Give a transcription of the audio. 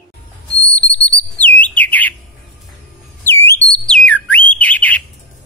(no speech)